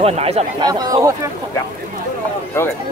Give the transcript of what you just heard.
快拿一下吧，拿一下，快快。 OK。